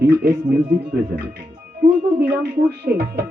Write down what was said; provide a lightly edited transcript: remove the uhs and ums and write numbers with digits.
PS Music present. Purba Birampur Sheikh.